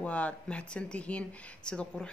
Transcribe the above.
Waad mahadsantihiin sida qurux.